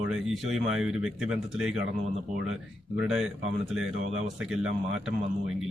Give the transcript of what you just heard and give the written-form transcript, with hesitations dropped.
ഈശോയുമായ ഒരു വ്യക്തിബന്ധത്തിലേക്ക് കടന്നു വന്നപ്പോൾ ഇവരുടെ ഭവനത്തിലെ രോഗാവസ്ഥയ്ക്കെല്ലാം മാറ്റം വന്നുവെങ്കിൽ.